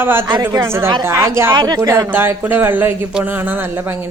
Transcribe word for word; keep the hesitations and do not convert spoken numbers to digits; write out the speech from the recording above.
ആ ഭാഗത്തോട്ട് പിടിച്ചതാട്ടോ. ആ ഗ്യാപ്പിൽ കൂടെ താഴെ കൂടെ വെള്ളം ഒഴുകി പോണ കാണാൻ നല്ല ഭംഗി.